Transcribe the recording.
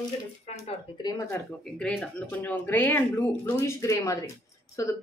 கொஞ்சம் டிஃப்ரெண்ட்டாக இருக்குது, கிரே மாதிரி தான் இருக்குது. ஓகே, கிரே தான். இந்த கொஞ்சம் grey and blue, bluish grey மாதிரி. ஸோ இது.